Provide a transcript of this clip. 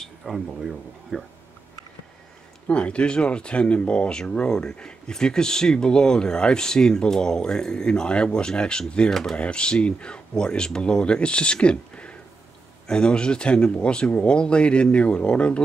Unbelievable. Here. All right, these are the tendon balls eroded. If you could see below there, I've seen below, you know, I wasn't actually there, but I have seen what is below there. It's the skin. And those are the tendon balls. They were all laid in there with all the